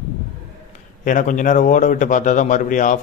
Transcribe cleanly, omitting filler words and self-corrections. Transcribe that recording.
ஏன்னா கொஞ்ச நேரம் ஓட விட்டு பார்த்தா தான் மறுபடியும் ஆஃப்.